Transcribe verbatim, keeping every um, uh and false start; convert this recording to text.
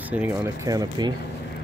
Sitting on a canopy.